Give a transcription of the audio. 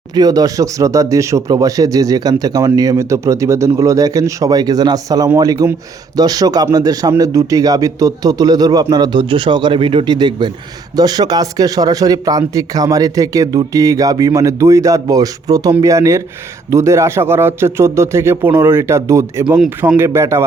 প্রিয় দর্শক শ্রোতা, দেশ ও প্রবাসে যে যেখান থেকে আমার নিয়মিত প্রতিবেদনগুলো দেখেন সবাইকে জানাই আসসালামু আলাইকুম। দর্শক, আপনাদের সামনে দুটি গাভীর তথ্য তুলে ধরবো, আপনারা ধৈর্য সহকারে ভিডিওটি দেখবেন। দর্শক, আজকে সরাসরি প্রান্তিক খামারি থেকে দুটি গাভী, মানে দুই দাঁত বয়স, প্রথম বিয়ানের দুধের আশা করা হচ্ছে 14 থেকে 15 লিটার দুধ এবং সঙ্গে বেটা।